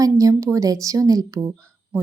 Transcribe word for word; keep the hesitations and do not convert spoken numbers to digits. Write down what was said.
മഞ്ഞും പുതച്ചു നിൽപ്പു.